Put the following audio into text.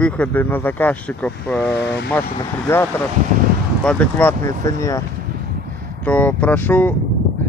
Выходы на заказчиков масляных радиаторов по адекватной цене, то прошу.